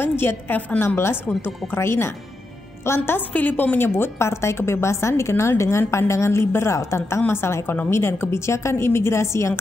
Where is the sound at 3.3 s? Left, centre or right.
Left.